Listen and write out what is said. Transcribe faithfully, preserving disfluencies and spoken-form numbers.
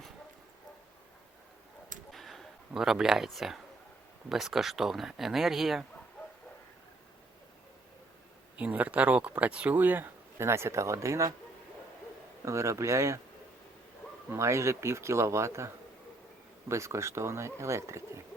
Виробляється безкоштовна енергія. Інверторок працює, одинадцята година, виробляє майже пів кіловата безкоштовної електрики.